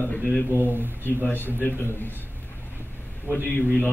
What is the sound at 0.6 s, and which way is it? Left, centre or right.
Speech, right.